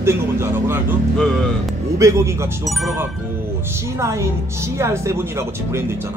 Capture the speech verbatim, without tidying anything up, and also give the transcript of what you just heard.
된 거 뭔지 알아, 호날두? 네. 오백억인가 지돈 털어갖고 씨나인, 씨알 세븐이라고 지 브랜드 있잖아.